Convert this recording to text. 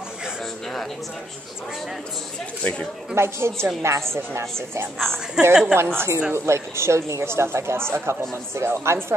Better than that. Thank you. My kids are massive, massive fans. They're the ones who like showed me your stuff, I guess, a couple months ago. I'm from